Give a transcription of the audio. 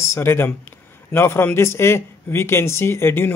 Rhythm. Now from this A we can see.